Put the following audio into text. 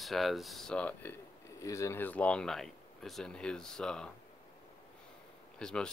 Is in his long night, is in his most